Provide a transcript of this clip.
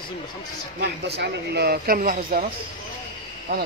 ب 65. محبس عامل كم المحبس ده يا انس؟